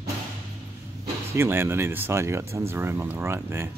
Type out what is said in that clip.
So you can land on either side, you've got tons of room on the right there.